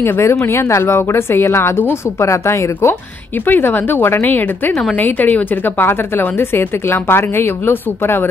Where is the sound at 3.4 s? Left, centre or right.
Left.